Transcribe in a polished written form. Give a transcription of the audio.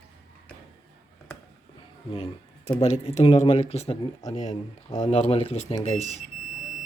Yan. Ito balik, itong normally close na, ano yan, normally close na yan guys.